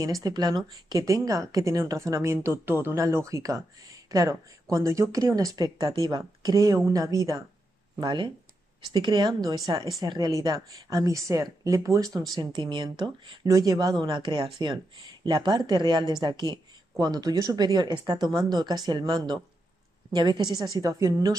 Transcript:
En este plano que tenga que tener un razonamiento todo, una lógica. Claro, cuando yo creo una expectativa, creo una vida, ¿vale? Estoy creando esa realidad a mi ser, le he puesto un sentimiento, lo he llevado a una creación. La parte real desde aquí, cuando tu yo superior está tomando casi el mando, y a veces esa situación no